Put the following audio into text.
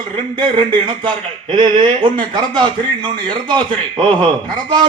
ரெண்டே ரெண்டு இனத்தார்கள். எது எது? ஒண்ணு கரதாசிரி, இன்னொன்னு எரதாசிரி. ஓஹோ. கரதா.